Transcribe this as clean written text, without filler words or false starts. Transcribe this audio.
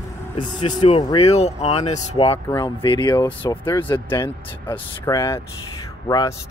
Is just do a real honest walk around video. So if there's a dent, a scratch, rust,